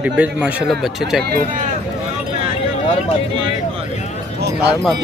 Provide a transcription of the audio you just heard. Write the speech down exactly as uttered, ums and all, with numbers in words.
डिब्बे माशाल्लाह बच्चे चेक करो। नर।